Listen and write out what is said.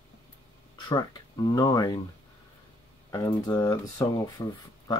Track 9, and the song off of that